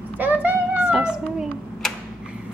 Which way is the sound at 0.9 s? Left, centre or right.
Centre.